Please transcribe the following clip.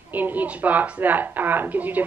In each box that gives you different